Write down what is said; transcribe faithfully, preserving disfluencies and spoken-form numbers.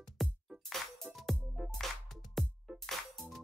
(no speech)